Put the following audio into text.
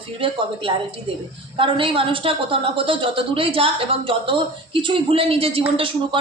ফিরবে, কবে ক্ল্যারিটি দেবে। কারণ এই মানুষটা কোথাও না কোথাও যত দূরেই যাক এবং যত কিছুই ভুলে নিজের জীবনটা শুরু।